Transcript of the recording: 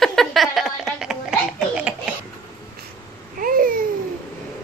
Hindi ka naman nagulat eh.